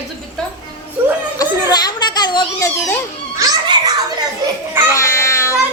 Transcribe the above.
చూపిస్తా. అసలు నువ్వు రాముడా కాదు, ఓపెన్ చేసి చూడు.